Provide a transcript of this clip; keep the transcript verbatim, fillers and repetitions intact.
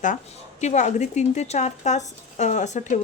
किंवा अगदी तीन ते चार तास असं ठेवलं.